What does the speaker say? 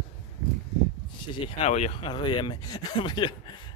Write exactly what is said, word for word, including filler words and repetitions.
Sí, sí, ahora voy yo, ahora M. Voy yo.